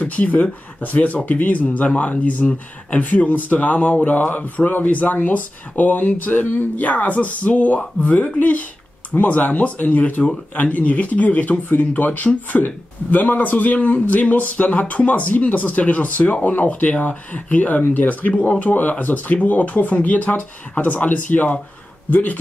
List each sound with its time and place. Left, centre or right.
0.0 s speech: left